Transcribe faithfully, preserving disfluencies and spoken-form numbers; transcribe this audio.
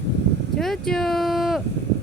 Chuchu!